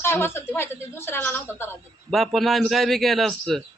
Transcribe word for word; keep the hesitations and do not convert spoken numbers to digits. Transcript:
काय वाचल ते व्हायचं ते दुसऱ्याला नव्हता त्रास देत. बापानं आम्ही काय बी केलं असतं.